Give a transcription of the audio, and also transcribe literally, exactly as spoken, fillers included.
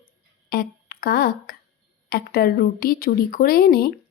এক কাক একটা রুটি চুরি করে এনে।